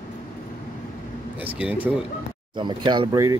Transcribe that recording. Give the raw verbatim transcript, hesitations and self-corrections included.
Let's get into it. So I'm gonna calibrate it.